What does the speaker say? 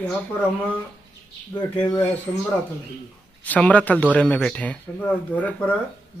यहाँ पर हम बैठे हुए हैं समराथल। समराथल दौरे में बैठे हैं। समराथल दौरे पर।